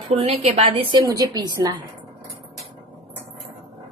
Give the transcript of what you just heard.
फूलने के बाद इसे मुझे पीसना है।